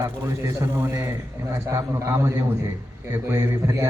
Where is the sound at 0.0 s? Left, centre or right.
Right.